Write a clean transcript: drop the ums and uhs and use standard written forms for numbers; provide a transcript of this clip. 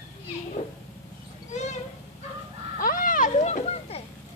Ah, sí lo cuente.